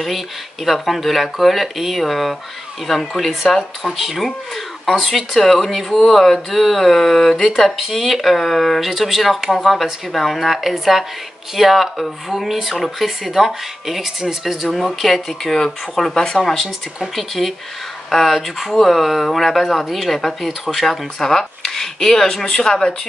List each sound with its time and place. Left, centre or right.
0.7 s speech: centre
16.5 s speech: centre